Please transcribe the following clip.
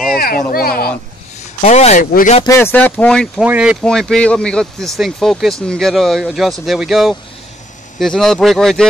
Hollis Corner 101. All right, we got past that point, point A, point B. Let me let this thing focus and get adjusted. There we go. There's another break right there.